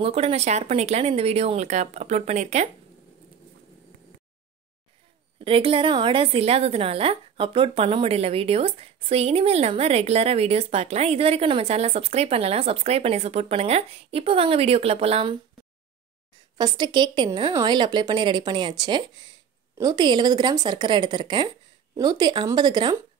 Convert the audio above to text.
உங்கள் கூட நான் ஷேர் பண்ணிக்கலான்னு இந்த வீடியோ உங்களுக்கு அப்லோட் பண்ணியிருக்கேன். ரெகுலராக ஆர்டர்ஸ் இல்லாததுனால அப்லோட் பண்ண முடியல வீடியோஸ். ஸோ இனிமேல் நம்ம ரெகுலராக வீடியோஸ் பார்க்கலாம். இது வரைக்கும் நம்ம சேனலை சப்ஸ்கிரைப் பண்ணலாம், சப்ஸ்கிரைப் பண்ணி சப்போர்ட் பண்ணுங்கள். இப்போ வாங்க வீடியோக்குள்ளே போகலாம். ஃபஸ்ட்டு கேக் டின்னு ஆயில் அப்ளை பண்ணி ரெடி பண்ணியாச்சு. 170 கிராம் சர்க்கரை எடுத்திருக்கேன். 150 கிராம்.